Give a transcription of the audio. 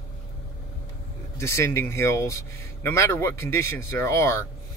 Descending hills, no matter what conditions there are.